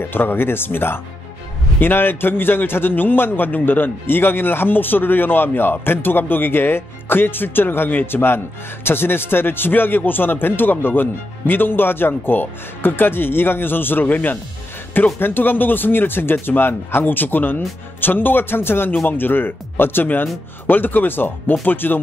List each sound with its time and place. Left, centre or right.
0.0 s a man's voice: left